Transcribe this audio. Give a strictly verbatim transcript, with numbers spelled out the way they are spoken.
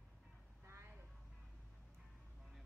Đây.